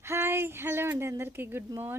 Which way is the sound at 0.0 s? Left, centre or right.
Right.